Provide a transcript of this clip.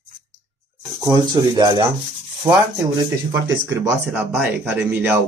Colțurile alea foarte urâte și foarte scârboase la baie care mi le-au.